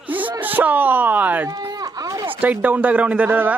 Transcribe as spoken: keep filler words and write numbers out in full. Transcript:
Shot straight down the ground. இந்த தடவை.